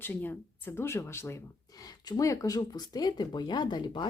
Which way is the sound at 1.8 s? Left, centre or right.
Left.